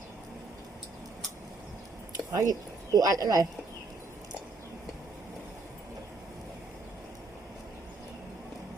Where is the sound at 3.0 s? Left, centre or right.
Right.